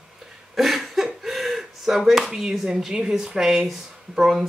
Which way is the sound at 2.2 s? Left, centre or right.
Centre.